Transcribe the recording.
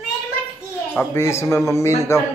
अभी इसमें मम्मी इनका।